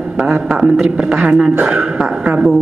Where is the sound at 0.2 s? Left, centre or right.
Centre.